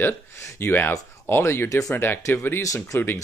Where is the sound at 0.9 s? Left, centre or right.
Left.